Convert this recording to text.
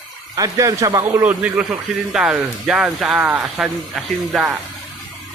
At dyan sa Bacolod, Negros Occidental, dyan sa Asinda.